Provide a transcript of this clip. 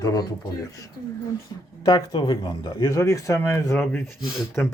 Do lotu powietrza. Tak to wygląda. Jeżeli chcemy zrobić temperaturę